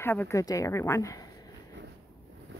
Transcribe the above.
Have a good day, everyone.